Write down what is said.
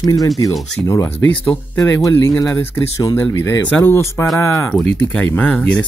2022. Si no lo has visto, te dejo el link en la descripción del video. Saludos para Política y Más. Bienes.